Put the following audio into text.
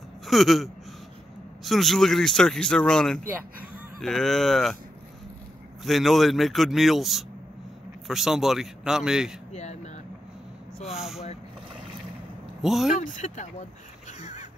As soon as you look at these turkeys, they're running. Yeah. Yeah. They know they'd make good meals for somebody, not me. Yeah, no. It's a lot of work. What? No, just hit that one.